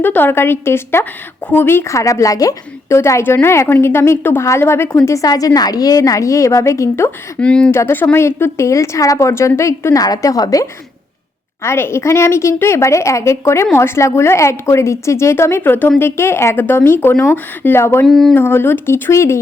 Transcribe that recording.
তরকারির টেস্টটা খুবই খারাপ লাগে। তো তাই জন্য এখন কিন্তু আমি একটু ভালোভাবে খুন্তির সাহায্যে নাড়িয়ে নাড়িয়ে এভাবে কিন্তু যত সময় একটু তেল ছাড়া পর্যন্ত একটু নাড়াতে হবে। আর এখানে আমি কিন্তু এবারে এক এক করে মশলাগুলো অ্যাড করে দিচ্ছি। যেহেতু আমি প্রথম দিকে একদমই কোনো লবণ হলুদ কিছুই দিই।